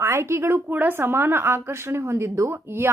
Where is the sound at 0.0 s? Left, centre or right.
Right.